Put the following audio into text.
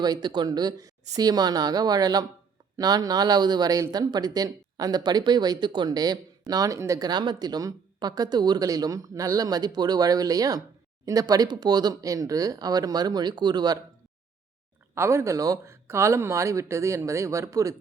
வைத்துக்கொண்டு சீமானாக வாழலாம். நான் 4வது வரையில்தான் படித்தேன். அந்த படிப்பை வைத்துக்கொண்டே நான் இந்த கிராமத்திலும் பக்கத்து ஊர்களிலும் நல்ல மதிப்போடு வாழவில்லையா? இந்த படிப்பு போதும் என்று அவர் மறுமொழி கூறுவார். அவர்களோ காலம் மாறிவிட்டது என்பதை வற்புறுத்தி.